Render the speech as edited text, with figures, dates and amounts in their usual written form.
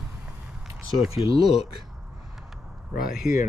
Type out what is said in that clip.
So if you look right here, and